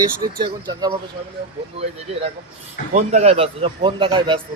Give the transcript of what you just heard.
Rest নিচ্ছে এখন চাঙ্গা ভাবে সবাই মিলে। বন্ধু হয়ে যে এরকম ফোন দেখায় ব্যস্ত, সব ফোন দেখায় ব্যস্ত।